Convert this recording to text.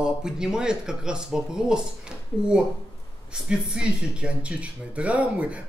Поднимает как раз вопрос о специфике античной драмы.